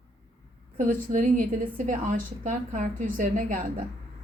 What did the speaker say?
Kılıçların yedilisi ve aşıklar kartı üzerine geldi.